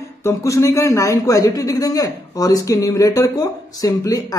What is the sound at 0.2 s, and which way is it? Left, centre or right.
A man's voice, centre.